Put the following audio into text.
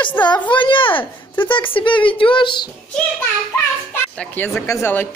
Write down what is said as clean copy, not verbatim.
Афоня, ты так себя ведешь? Так, я заказала.